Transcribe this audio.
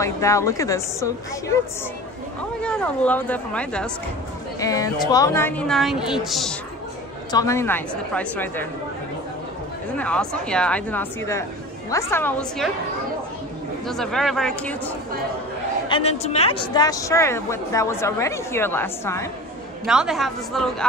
Like that. Look at this, so cute. Oh my god, I love that for my desk. And $12.99 each. $12.99 is the price right there. Isn't it awesome? Yeah, I did not see that last time I was here. Those are very, very cute. And then to match that shirt that was already here last time, now they have this little